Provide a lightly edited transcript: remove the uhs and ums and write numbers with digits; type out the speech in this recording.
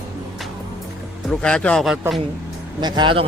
ลูกค้าชอบก็ต้องแม่ค้าต้อง